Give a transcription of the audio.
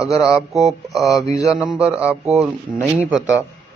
अगर आपको visa number आपको नहीं पता।